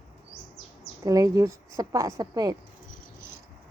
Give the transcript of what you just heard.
ก็เลยหยุดสะปะสะเปด